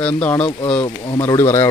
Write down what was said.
എന്താണ് മറുപടി പറയാനുള്ളത്?